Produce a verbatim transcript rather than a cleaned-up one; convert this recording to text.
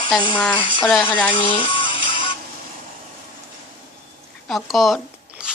แต่งมาก็ได้ขนาดนี้ แล้วก็